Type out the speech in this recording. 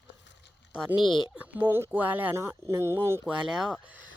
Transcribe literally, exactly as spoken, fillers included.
ตอนนี้โมงกว่าแล้วเนาะหนึ่งโมงกว่าแล้ว